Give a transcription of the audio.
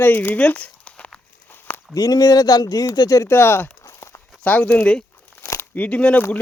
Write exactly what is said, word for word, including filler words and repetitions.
ఈ వివిల్స్ దీని మీదనే దాని జీవిత చరిత్ర సాగుతుంది. వీటి మీద గుడ్లు.